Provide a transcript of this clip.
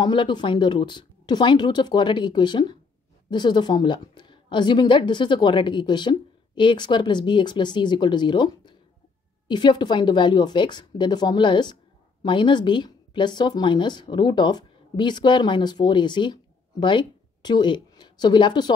Formula to find the roots. To find roots of quadratic equation, this is the formula. Assuming that this is the quadratic equation, ax square plus bx plus c is equal to 0. If you have to find the value of x, then the formula is minus b plus of minus root of b square minus 4ac by 2a. So we'll have to solve.